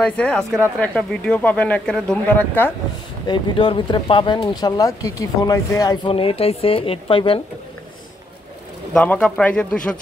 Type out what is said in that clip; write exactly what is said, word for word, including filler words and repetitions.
আইছে। আজকে রাত্রে একটা ভিডিও পাবেন একেবারে ধুমধারাক্কা। এই ভিডিওর ভিতরে পাবেন ইনশাল্লাহ কি কি ফোন আইছে। আইফোন এইট আইছে, এইট পাইবেন ধামাকা প্রাইজে দুশো।